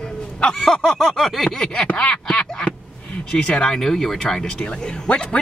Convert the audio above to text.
Oh, yeah. She said, I knew you were trying to steal it.